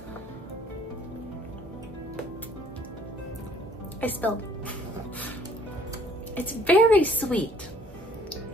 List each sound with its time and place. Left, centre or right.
4.0 s a woman's voice: centre
6.3 s a woman's voice: centre